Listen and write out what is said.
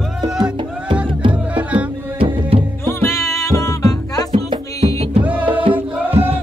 Nou mèm anba ka soufri.